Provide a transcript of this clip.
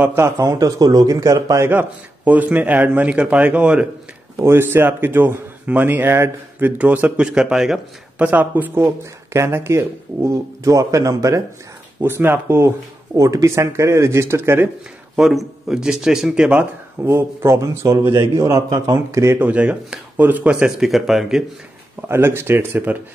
आपका अकाउंट है उसको लॉगिन कर पाएगा और उसमें ऐड मनी कर पाएगा और इससे आपके जो money add withdraw सब कुछ कर पाएगा। बस आपको उसको कहना कि जो आपका नंबर है उसमें आपको OTP send करे, रजिस्टर करे और रजिस्ट्रेशन के बाद वो प्रॉब्लम सॉल्व हो जाएगी और आपका अकाउंट क्रिएट हो जाएगा और उसको एक्सेस भी कर पाएंगे अलग स्टेट से। पर।